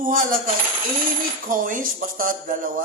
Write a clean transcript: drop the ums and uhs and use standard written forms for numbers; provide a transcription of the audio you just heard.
Kuha lang kang any coins, basta dalawa.